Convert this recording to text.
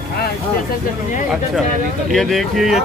हाँ, स्पेशल चटनी है। अच्छा, ये देखिए, ये।